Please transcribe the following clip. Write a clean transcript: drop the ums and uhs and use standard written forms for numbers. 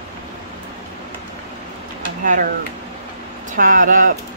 I've had her tied up.